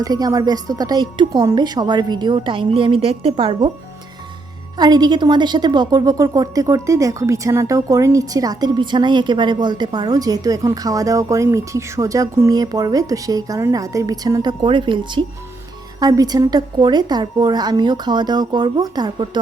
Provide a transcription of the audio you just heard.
থেকে আমার ব্যস্ততাটা একটু কমবে, সবার ভিডিও টাইমলি আমি দেখতে পারবো। আর এদিকে তোমাদের সাথে বকর বকর করতে করতে দেখো বিছানাটাও করে নিচ্ছি, রাতের বিছানাই একেবারে বলতে পারো, যেহেতু এখন খাওয়া দাওয়া করে মিঠি সোজা ঘুমিয়ে পড়বে, তো সেই কারণে রাতের বিছানাটা করে ফেলছি। আর বিছানাটা করে তারপর আমিও খাওয়া দাওয়া করব, তারপর তো।